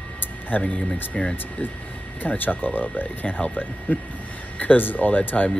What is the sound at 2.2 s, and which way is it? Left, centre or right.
Speech, left.